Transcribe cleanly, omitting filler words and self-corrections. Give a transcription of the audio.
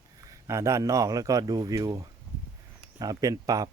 ด้านนอกแล้วก็ดูวิว เป็นป่า